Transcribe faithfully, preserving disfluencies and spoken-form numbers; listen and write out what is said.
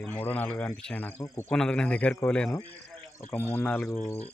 మూడో నాలుగు కనిపించినాయి నాకు. కుక్కున్నందుకు నేను దగ్గరకు పోలేను. ఒక మూడు నాలుగు.